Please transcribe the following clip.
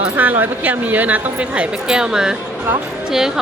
500ป้าแก้วมีเยอะนะ ต้องไปถ่ายป้าแก้วมา เหรอ เจ๊เขา